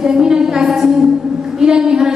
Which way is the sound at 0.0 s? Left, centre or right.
Centre.